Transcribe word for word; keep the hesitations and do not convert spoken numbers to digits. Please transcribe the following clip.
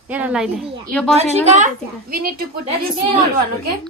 यसलाई लगाइदे। यो बसेन नि त त्यतिकै। We need to put this small one, okay?